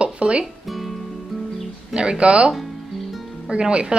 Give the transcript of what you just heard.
Hopefully. There we go. We're gonna wait for